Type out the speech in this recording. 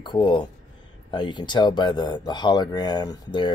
Cool. You can tell by the hologram there.